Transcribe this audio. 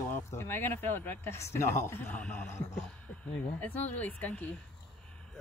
Off the. Am I gonna fail a drug test? No, not at all. There you go. It smells really skunky.